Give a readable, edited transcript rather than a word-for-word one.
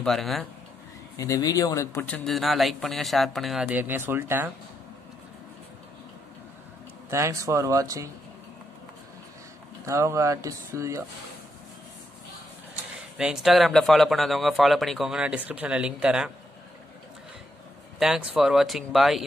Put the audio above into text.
பாருங்கள். இந்த வீடியோ உங்களுக்கு பிடிச்சிருந்ததுன்னா லைக் பண்ணுங்கள், ஷேர் பண்ணுங்கள். அது ஏற்கனவே சொல்லிட்டேன். Thanks for வாட்சிங். நான் உங்கள் ஆர்டிஸ்ட் சூர்யா. நான் இன்ஸ்டாகிராமில் ஃபாலோ பண்ணாதவங்க ஃபாலோ பண்ணிக்கோங்க. நான் டிஸ்கிரிப்ஷனில் லிங்க் தரேன். Thanks for வாட்சிங். பாய்.